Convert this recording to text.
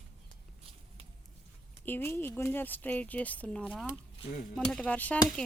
ఇవి ఈ గుంజలు స్ట్రైట్ చేస్తున్నారా? మొన్నటి వర్షానికి.